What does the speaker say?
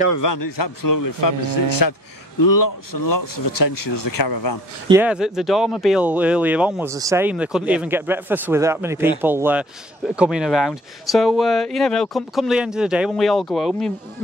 Caravan, it's absolutely fabulous. Yeah. It's had lots and lots of attention as the caravan. Yeah, the Dormobile earlier on was the same. They couldn't even get breakfast with that many people coming around. So you never know, come the end of the day when we all go home, you